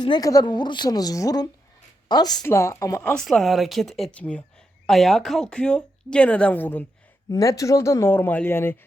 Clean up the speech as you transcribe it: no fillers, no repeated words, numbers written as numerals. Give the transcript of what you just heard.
Ne kadar vurursanız vurun asla ama asla hareket etmiyor. Ayağa kalkıyor, geneden vurun. Natural'da normal yani.